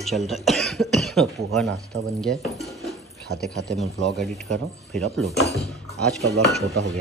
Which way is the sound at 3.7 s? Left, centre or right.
Centre.